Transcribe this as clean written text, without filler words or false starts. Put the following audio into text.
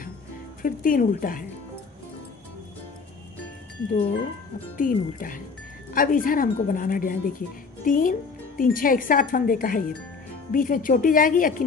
फिर 3 उल्टा है, 2 3 उल्टा है। अब इधर हमको बनाना डिजाइन, देखिए 3 3 6 1 7 फंदे का है ये, बीच में चोटी जाएगी या।